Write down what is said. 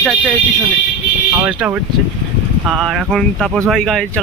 যাচ্ছে এর পিছনে আওয়াজটা হচ্ছে। আর এখন তাপস ভাই গাড়ি।